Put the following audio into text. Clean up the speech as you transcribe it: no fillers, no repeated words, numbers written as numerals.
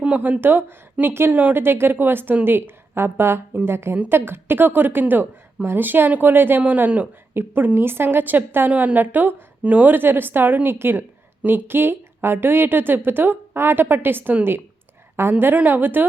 మొహంతో నిఖిల్ నోటి దగ్గరకు వస్తుంది. అబ్బా, ఇందాక ఎంత గట్టిగా కొరికిందో, మనిషి అనుకోలేదేమో నన్ను, ఇప్పుడు నీ సంగతి చెప్తాను అన్నట్టు నోరు తెరుస్తాడు నిఖిల్. నిక్కీ అటు ఇటు తిప్పుతూ ఆట పట్టిస్తుంది. అందరూ నవ్వుతూ.